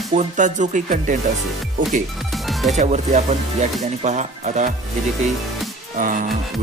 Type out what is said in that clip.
कोणता जो काही कंटेंट असेल, ओके, त्याच्यावरती आपण या ठिकाणी पहा, आता हे जे काही.